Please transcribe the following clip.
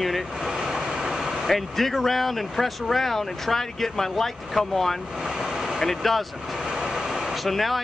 Unit and dig around and press around and try to get my light to come on, and it doesn't. So now I